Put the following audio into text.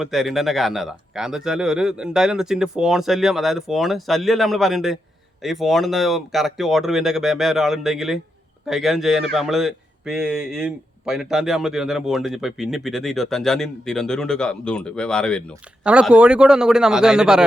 തരേണ്ടതിന്റെ കാരണം അതാ. കാരണം എന്താ വെച്ചാൽ ഒരു എന്തായാലും എന്താ വെച്ചാൽ ഫോൺ ശല്യം, അതായത് ഫോൺ ശല്യമല്ല നമ്മൾ പറയുന്നുണ്ട്. ഈ ഫോണിൽ കറക്റ്റ് ഓർഡർ വേണ്ടൊക്കെ വേമ്പേ ഒരാളുണ്ടെങ്കിൽ കൈകാര്യം ചെയ്യാൻ. ഇപ്പം നമ്മൾ ഇപ്പം ഈ 18-ാം തീയതി നമ്മൾ തിരുവനന്തപുരം പോകുന്നുണ്ട്. ഇപ്പം പിന്നെ പിറ്റേന്ന് 25-ാം തീയതി തിരുവനന്തപുരം ഉണ്ട്, ഇതുണ്ട് വേറെ വരുന്നു. നമ്മളെ കോഴിക്കോട് ഒന്നുകൂടി നമുക്ക് ഒന്ന് പറയാം.